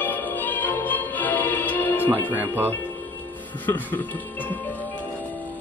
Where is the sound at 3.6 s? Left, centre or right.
Left.